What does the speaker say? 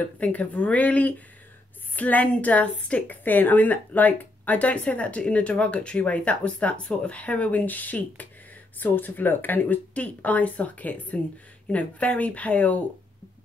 Think of really slender, stick thin. I mean, like, I don't say that in a derogatory way. That was that sort of heroin chic sort of look, and it was deep eye sockets and, you know, very pale.